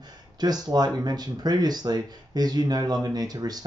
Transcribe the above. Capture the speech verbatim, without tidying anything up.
just like we mentioned previously, is you no longer need to restart.